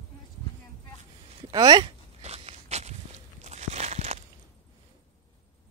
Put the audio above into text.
Ah ouais?